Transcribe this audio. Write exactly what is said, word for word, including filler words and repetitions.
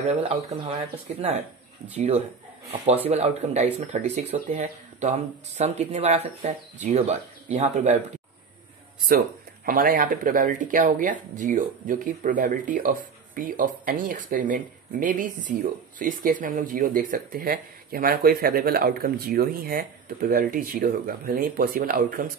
Favourable outcome हमारे पास कितना है, जीरो है। और possible outcome dice में थर्टी सिक्स होते हैं, तो हम सम कितने बार आ सकता है, जीरो बार। यहाँ प्रोबेबिलिटी, सो हमारा यहाँ पे प्रोबेबिलिटी क्या हो गया, जीरो, जो कि probability of P of any experiment may be zero. So इस केस में हम लोग जीरो देख सकते हैं कि हमारा कोई favourable outcome zero ही है तो प्रोबेबिलिटी जीरो होगा, भले ही पॉसिबल आउटकम्स।